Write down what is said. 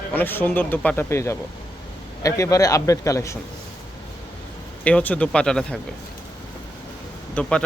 অনেক সুন্দর দোপাট্টা পেয়ে যাব, একেবারে আপডেট কালেকশন। এ হচ্ছে দোপাট্টাটা থাকবে। দোপাট্টা।